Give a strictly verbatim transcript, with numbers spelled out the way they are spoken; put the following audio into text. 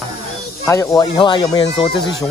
还有我以后还有没有人说这是熊？